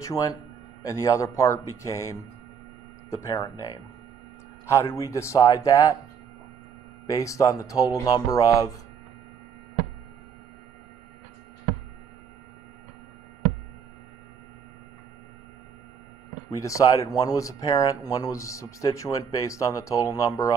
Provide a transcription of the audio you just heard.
And the other part became the parent name. How did we decide that? Based on the total number of we decided one was a parent, one was a substituent based on the total number